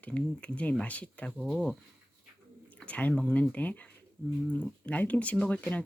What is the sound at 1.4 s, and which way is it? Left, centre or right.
Speech, centre.